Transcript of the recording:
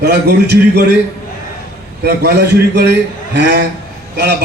তারা গরু চুরি করে, তারা কয়লা চুরি করে, হ্যাঁ, তারা।